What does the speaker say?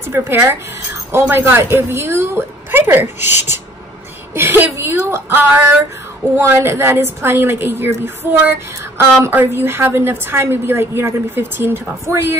To prepare. Oh my god, if you, Piper, shh. If you are one that is planning like a year before, or if you have enough time, maybe like you're not gonna be 15 until about 4 years.